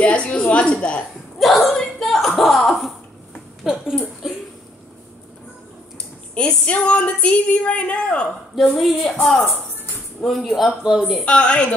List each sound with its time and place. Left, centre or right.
0.0 s a woman's voice: left
1.4 s a woman's voice: centre
1.7 s a sound: centre
3.6 s speech: centre
4.2 s a sound: centre
6.3 s a woman's voice: centre
8.5 s a woman's voice: centre
10.2 s a woman's voice: centre
10.8 s speech: centre
11.2 s a woman's voice: centre